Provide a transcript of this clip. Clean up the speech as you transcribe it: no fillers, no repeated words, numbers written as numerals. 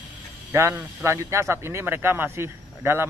Dan selanjutnya saat ini mereka masih dalam.